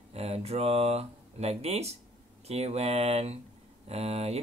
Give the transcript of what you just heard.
Draw like this. Okay, when you